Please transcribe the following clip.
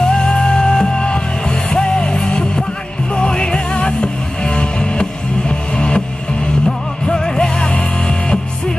Hey,